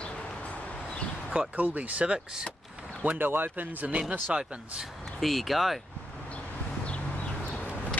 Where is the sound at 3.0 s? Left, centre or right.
Right.